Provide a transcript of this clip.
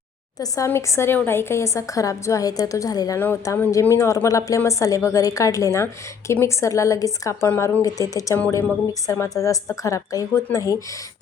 तसा मिक्सर एवढाही काही असा खराब जो आहे तर तो झालेला नव्हता. म्हणजे मी नॉर्मल आपले मसाले वगैरे काढले ना की मिक्सरला लगेच कापड मारून घेते, त्याच्यामुळे मग मिक्सर माझा जास्त खराब काही होत नाही.